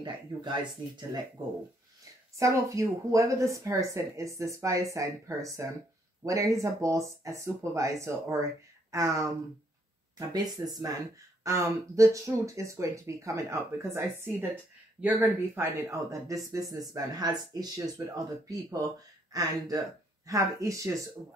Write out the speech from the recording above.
That you guys need to let go. Some of you, whoever this person is, this fire sign person, whether he's a boss, a supervisor, or a businessman, the truth is going to be coming out, because I see that you're going to be finding out that this businessman has issues with other people and have issues.